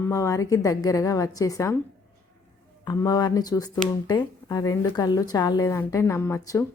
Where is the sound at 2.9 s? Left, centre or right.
Centre.